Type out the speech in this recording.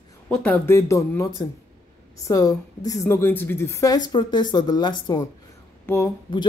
What have they done? Nothing. So this is not going to be the first protest or the last one. But we